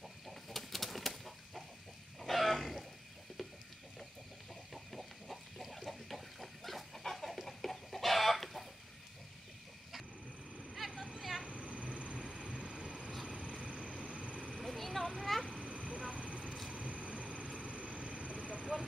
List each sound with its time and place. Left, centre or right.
0.5 s bird: centre
2.2 s grunt: centre
4.9 s pig: centre
11.0 s vehicle: centre
11.4 s a sound: right
12.2 s train: centre
13.3 s vehicle: centre
14.6 s a sound: centre
15.8 s vehicle: left
16.1 s vehicle: right
16.4 s vehicle: centre
16.7 s vehicle: right